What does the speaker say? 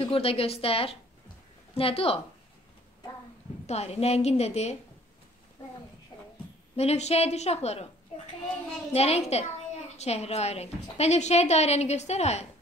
Fiqurda göstər. Nədir o? Dairə. Rəngindədir? Bənövşəyidir uşaqlar o. Nə rəngdə? Çəhrayı rəng. Bənövşəyi dairəni göstər ay.